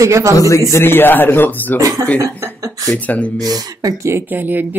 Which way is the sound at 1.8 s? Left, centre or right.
Right.